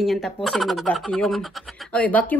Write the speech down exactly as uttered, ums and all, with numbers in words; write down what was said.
Yan tapusin mag-vacuum. O, i-vacuum.